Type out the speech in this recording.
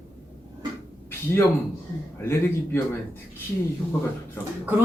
비염, 알레르기 비염에 특히 효과가 좋더라고요.